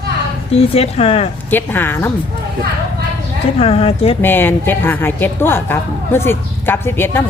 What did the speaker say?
ตี75 75นำ 7557 แม่น7557ตัวกลับเมื่อสิกลับ11นำ